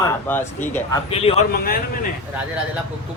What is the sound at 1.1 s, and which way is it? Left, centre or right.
Speech, centre.